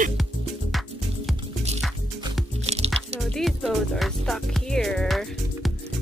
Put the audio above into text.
So these boats are stuck here.